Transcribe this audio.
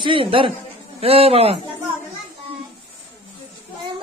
धर ए बाळा.